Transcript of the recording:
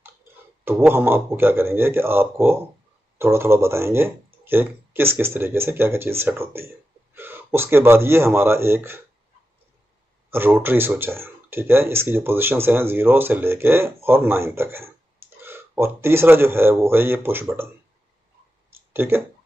तो वो हम आपको क्या करेंगे कि आपको थोड़ा थोड़ा बताएंगे कि किस किस तरीके से क्या क्या चीज़ सेट होती है। उसके बाद ये हमारा एक रोटरी स्विच है, ठीक है। इसकी जो पोजीशंस हैं 0 से लेके और 9 तक है। और तीसरा जो है वो है ये पुश बटन, ठीक है।